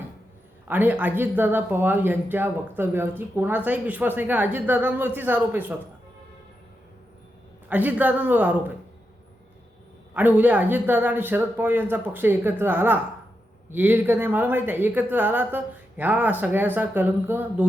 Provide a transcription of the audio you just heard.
आणि अजितदादा पवार यांच्या वक्तव्यावरती कोणाचाही विश्वास नाही, कारण अजितदादांवरतीच आरोप आहे, स्वतः अजितदादांवर आरोप आहे. आणि उद्या अजितदादा आणि शरद पवार यांचा पक्ष एकत्र आला, येईल का नाही मला माहीत नाही, एकत्र आला तर ह्या सगळ्याचा कलंक.